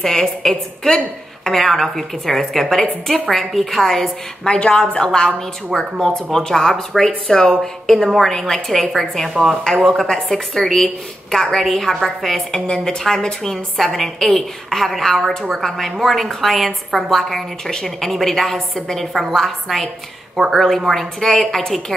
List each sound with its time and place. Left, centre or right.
0.0 s a woman's voice: centre
4.5 s a woman's voice: left